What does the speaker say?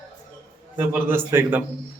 जबरदस्त एकदम.